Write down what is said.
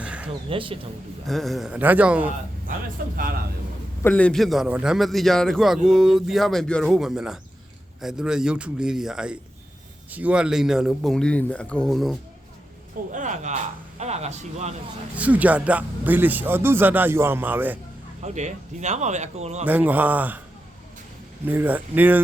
ထုံမျက်ရှိထုံတူတာ အဲဒါကြောင့် ဒါမဲ့စုပ်ထားတာပဲပေါ့။ ပလင်ဖြစ်သွားတော့ဒါမဲ့တေချာတခုကကိုတရားပိုင်ပြောတော့ဟုတ်မှာမလား။အဲသူတို့ရုပ်ထုလေးတွေကအဲရှီဝလိန်နာလိုပုံလေးတွေနဲ့အကုန်လုံး ဟုတ်အဲ့ဒါကရှီဝနဲ့ဆိုင် စုကြတ village အော်သူဇာတရွာမှာပဲ။ ဟုတ်တယ်ဒီနားမှာပဲအကုန်လုံးက ဘန်ကွာနေရနေ။